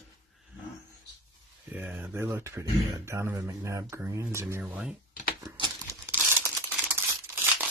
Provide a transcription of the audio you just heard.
Nice. Yeah, they looked pretty good. Donovan McNabb green, Zamir White.